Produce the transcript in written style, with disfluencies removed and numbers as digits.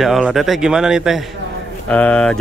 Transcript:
Ya Allah, Teteh gimana nih Teh?